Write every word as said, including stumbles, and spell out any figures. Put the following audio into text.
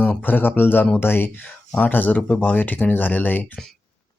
फरक आपल्याला जाणवत आहे. आठ हजार रुपये भाव या ठिकाणी झालेला आहे.